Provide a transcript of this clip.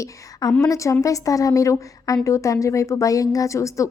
అమ్మను చంపేస్తారా మీరు అంటూ తండ్రి వైపు భయంగా చూస్తూ.